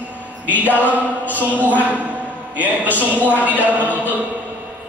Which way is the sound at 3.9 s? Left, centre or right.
Left.